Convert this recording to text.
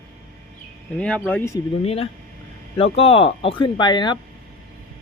ตรงนี้ครับ120อยู่ตรงนี้นะ แล้วก็เอาขึ้นไปนะครับ